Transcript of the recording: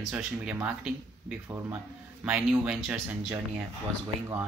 Social media marketing before my new ventures and journey was going on.